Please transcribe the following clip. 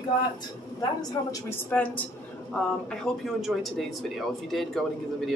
That is how much we spent. I hope you enjoyed today's video. If you did, go and give the video